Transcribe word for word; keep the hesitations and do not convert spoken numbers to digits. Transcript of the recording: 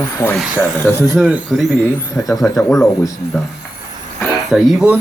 자, 슬슬 그립이 살짝 살짝 올라오고 있습니다. 자, 이 분.